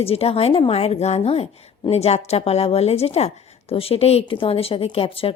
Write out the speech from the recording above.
যেটা হয় না, মায়ের গান হয়, মানে যাত্রাপালা বলে যেটা, তো সেটাই একটু তোমাদের সাথে ক্যাপচার।